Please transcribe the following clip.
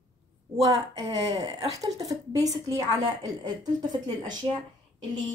وراح تلتفت basically تلتفت للأشياء اللي.